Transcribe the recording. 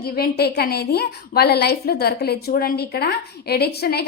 Give and take అనేది వాళ్ళ లైఫ్లో దొరకలేదు. చూడండి, ఇక్కడ ఎడిక్షన్.